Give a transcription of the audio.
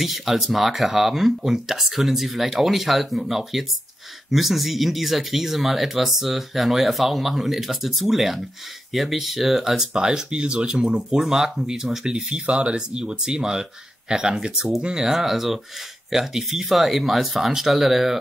Sich als Marke haben und das können sie vielleicht auch nicht halten und auch jetzt müssen sie in dieser Krise mal etwas neue Erfahrungen machen und etwas dazulernen. Hier habe ich als Beispiel solche Monopolmarken wie zum Beispiel die FIFA oder das IOC mal herangezogen. Ja, also ja, die FIFA eben als Veranstalter der